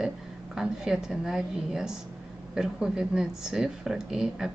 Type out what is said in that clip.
Конфеты на вес. Вверху видны цифры и.